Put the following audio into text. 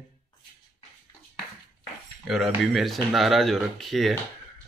और अभी मेरे से नाराज हो रखी है।